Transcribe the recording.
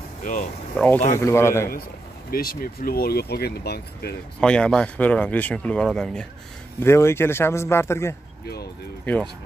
Yo'q. Bir 6 ming puli bor odamga. 5 ming puli borga qolganda bank qilib beramiz. Qolgan bank qilib beraveramiz 5 ming puli bor odamga. Devoga kelishamizmi barterga? Yo'q, Yo'q.